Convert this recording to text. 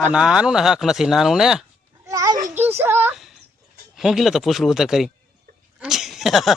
આ નાનું ને હક નથી નાનું ને. હું કીધું તો પૂછડું ઉતર કરી.